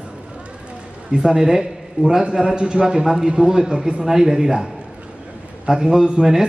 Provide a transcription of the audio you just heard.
Izan ere, urrats garrantzitsuak eman ditugu etorkizunari begira. Jakingo duzuenez,